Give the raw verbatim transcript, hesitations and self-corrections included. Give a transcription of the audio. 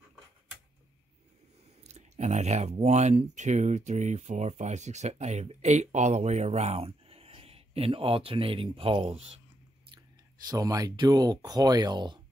And I'd have one, two, three, four, five, six, seven, I have eight all the way around in alternating poles. So my dual coil.